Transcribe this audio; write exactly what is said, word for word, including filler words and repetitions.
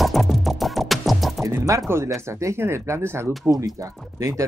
En el marco de la estrategia del Plan de Salud Pública de